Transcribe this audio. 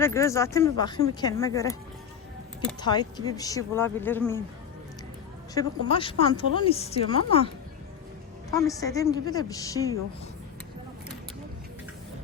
Göz atayım, bir bakayım, bir kendime göre bir tayt gibi bir şey bulabilir miyim? Şöyle bir kumaş pantolon istiyorum ama tam istediğim gibi de bir şey yok.